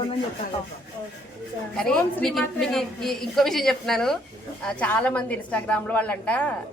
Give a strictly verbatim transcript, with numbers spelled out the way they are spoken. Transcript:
కానీ మీకు మీకు ఈ- ఇంకో విషయం చెప్తున్నాను. ఆ, చాలా మంది ఇన్స్టాగ్రామ్ లో వాళ్ళంట.